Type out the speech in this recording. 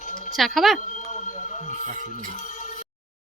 চা খাবা?